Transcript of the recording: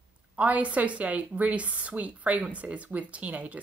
I associate really sweet fragrances with teenagers.